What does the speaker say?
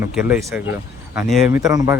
केलं आहे सगळं. आणि मित्रांनो बघा.